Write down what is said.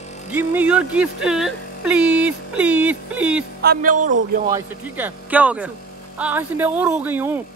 Give me your gift please please please. अब मैं और हो गया हूँ आज से, ठीक है? क्या हो गया? आज से मैं और हो गई हूँ।